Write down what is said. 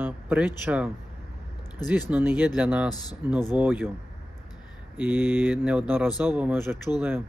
Притча, звісно, не є для нас новою. І неодноразово ми вже чули.